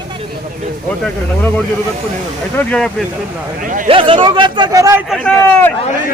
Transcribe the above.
हो, त्या गौरव विरोधात पण हे घेऊया प्रेस. या सरोगतचं करायचं काय?